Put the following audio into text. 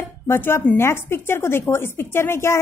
बच्चों आप next picture को देखो, इस पिक्चर में क्या है?